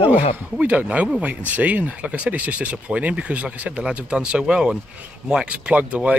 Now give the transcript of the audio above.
What will happen? We don't know. We'll wait and see. And like I said, it's just disappointing because, like I said, the lads have done so well and Mike's plugged away.